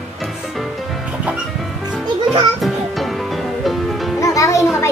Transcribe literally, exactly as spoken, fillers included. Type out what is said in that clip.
Ano, kakaino ka ba?